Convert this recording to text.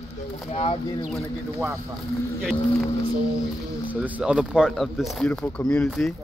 Okay, I'll get it when I get the Wi-Fi. So this is the other part of this beautiful community.